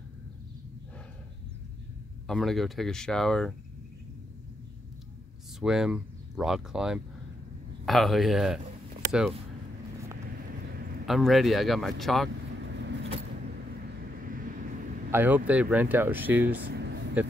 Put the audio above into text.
I'm gonna go take a shower, swim, rock climb. Oh yeah. So I'm ready. I got my chalk. I hope they rent out shoes. If